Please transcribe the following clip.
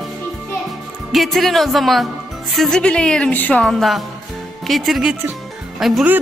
Getirin o zaman. Sizi bile yerim şu anda. Getir getir. Ay buraya.